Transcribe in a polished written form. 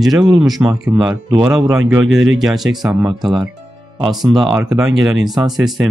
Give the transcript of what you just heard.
Zincire vurulmuş mahkumlar duvara vuran gölgeleri gerçek sanmaktalar. Aslında arkadan gelen insan seslerini.